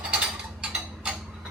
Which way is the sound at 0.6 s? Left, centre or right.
Centre.